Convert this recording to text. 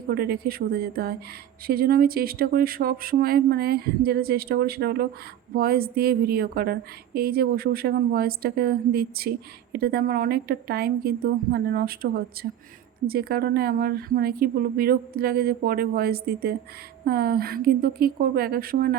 করে রেখে শুতে যেতে হয়। সেই জন্য আমি চেষ্টা করি সব সময়, মানে যেটা চেষ্টা করি সেটা হলো ভয়েস দিয়ে ভিডিও করার। এই যে বসে বসে এখন ভয়েসটাকে দিচ্ছি, এটাতে আমার অনেকটা টাইম কিন্তু মানে নষ্ট হচ্ছে, যে কারণে আমার মানে কী বলবো বিরক্তি লাগে যে পরে ভয়েস দিতে। কিন্তু কী করবো, এক এক সময় না।